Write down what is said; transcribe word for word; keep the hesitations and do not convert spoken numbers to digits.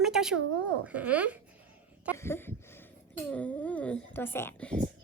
ไม่เจ้าชู้ฮะ อืมตัวแสบ